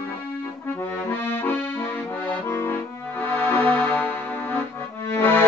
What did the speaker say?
(no speech)